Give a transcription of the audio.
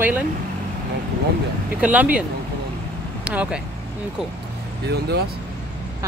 No, Colombia. You're Colombian? From Colombia. Oh, okay. Cool. ¿Y dónde vas?